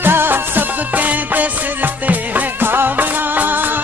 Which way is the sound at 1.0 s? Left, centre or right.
Right.